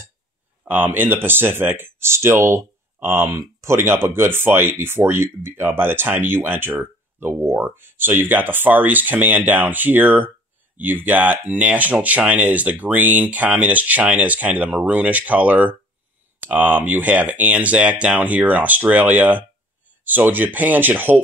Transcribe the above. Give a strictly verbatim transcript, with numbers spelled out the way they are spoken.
Um, in the Pacific, still um, putting up a good fight before you, uh, by the time you enter the war. So you've got the Far East Command down here. You've got National China is the green, Communist China is kind of the maroonish color. Um, you have Anzac down here in Australia. So Japan should hope.